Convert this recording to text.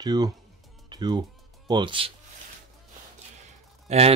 2 volts. And